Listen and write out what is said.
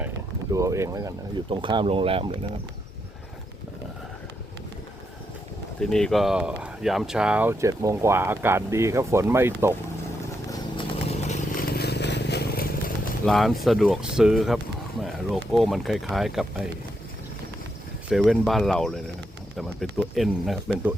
ดูเอาเองแล้วกันนะอยู่ตรงข้ามโรงแรมเลยนะครับ ที่นี่ก็ยามเช้า7 โมงกว่าอากาศดีครับฝนไม่ตก ร้านสะดวกซื้อครับแหมโลโก้มันคล้ายๆกับไอ เซเว่นบ้านเราเลยนะครับ แต่มันเป็นตัว N นะครับ เป็นตัว